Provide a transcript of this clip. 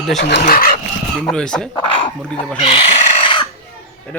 দেশি মুরগি ডিম রয়েছে, মুরগি যে বাসা রয়েছে। এটা।